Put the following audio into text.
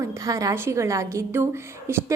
ಅಂತಹ ರಾಶಿಗಳಾಗಿದ್ದು ಇಷ್ಟ.